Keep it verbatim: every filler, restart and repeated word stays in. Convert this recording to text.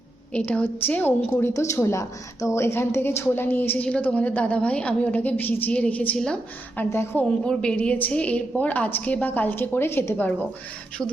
এটা হচ্ছে অঙ্কুরিত ছোলা। তো এখান থেকে ছোলা নিয়ে এসেছিলো তোমাদের দাদাভাই, আমি ওটাকে ভিজিয়ে রেখেছিলাম। আর দেখো অঙ্কুর বেরিয়েছে, এরপর আজকে বা কালকে করে খেতে পারবো। শুধু।